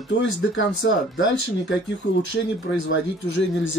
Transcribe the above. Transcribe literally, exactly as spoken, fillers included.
То есть до конца, дальше никаких улучшений производить уже нельзя.